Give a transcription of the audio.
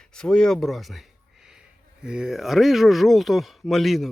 Своєобразний. Рижо-жовто-маліновий.